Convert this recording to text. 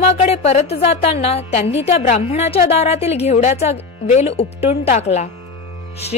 परत जाताना त्यांनी त्या ब्राह्मणाच्या दारातील घेवड्याचा वेल उपटून टाकला. श्री.